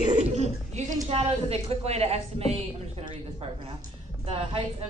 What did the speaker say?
Using shadows is a quick way to estimate, I'm just going to read this part for now, the heights of